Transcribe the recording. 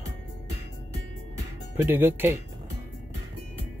Pretty good cake.